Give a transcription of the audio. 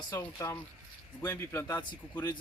Są tam w głębi plantacji kukurydza.